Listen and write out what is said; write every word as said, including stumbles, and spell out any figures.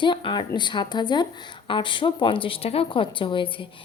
আট সাত হাজার আটশো পঞ্চাশ টাকা খরচা হয়েছে।